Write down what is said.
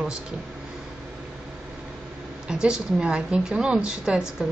Жесткий. А здесь вот мягенький. Ну, он считается как